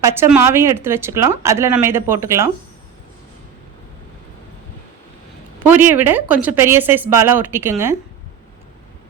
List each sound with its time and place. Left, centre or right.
0.0 s speech: centre
5.5 s speech: centre